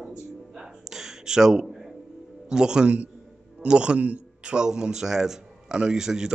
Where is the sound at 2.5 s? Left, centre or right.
Centre.